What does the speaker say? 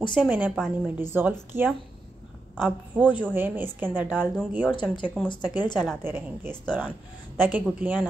उसे मैंने पानी में डिज़ोल्व किया। अब वो जो है मैं इसके अंदर डाल दूँगी और चमचे को मुस्तकिल चलाते रहेंगे इस दौरान, ताकि गुठलियाँ ना।